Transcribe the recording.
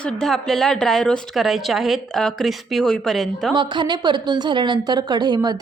सुद्धा आपल्याला dry roast करायचे आहेत क्रिस्पी होईपर्यंत. मखाने परतून झाल्यानंतर कढईमध्ये.